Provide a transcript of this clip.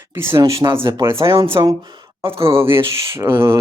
Wpisując nazwę polecającą, od kogo wiesz,